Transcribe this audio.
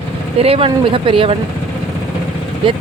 இறைவன் மிகப்பெரியவன்.